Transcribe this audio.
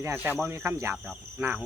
แต่บ่มีคำหยาบดอก หน้า